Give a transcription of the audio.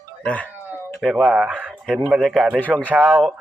นะเรียกว่าเห็นบรรยากาศในช่วงเช้า